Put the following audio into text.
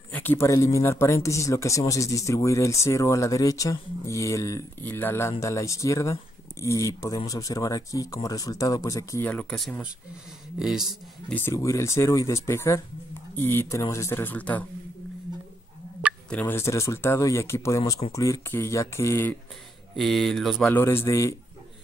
Aquí para eliminar paréntesis lo que hacemos es distribuir el 0 a la derecha y la lambda a la izquierda, y podemos observar aquí como resultado, pues aquí ya lo que hacemos es distribuir el 0 y despejar, y tenemos este resultado. Tenemos este resultado y aquí podemos concluir que ya que los valores de